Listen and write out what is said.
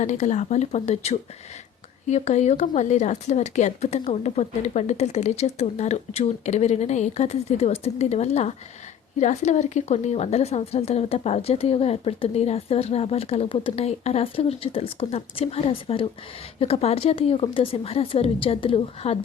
అనేక లాభాలు పొందొచ్చు. ఈ యొక్క యోగం వల్ల రాశుల వారికి అద్భుతంగా ఉండబోతుందని పండితులు తెలియజేస్తూ ఉన్నారు. జూన్ 22న ఏకాదశి తిథి వస్తుంది. దీనివల్ల ఈ రాశుల వారికి కొన్ని వందల సంవత్సరాల తర్వాత పారిజాత యోగం ఏర్పడుతుంది. ఈ రాశి వారికి లాభాలు కలగబోతున్నాయి. ఆ రాశుల గురించి తెలుసుకుందాం. సింహరాశి వారు. ఈ యొక్క పారిజాత యోగంతో సింహరాశి వారి విద్యార్థులు.